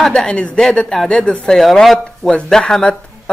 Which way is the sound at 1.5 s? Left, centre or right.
Centre.